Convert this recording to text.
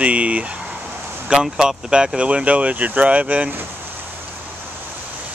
The gunk off the back of the window as you're driving.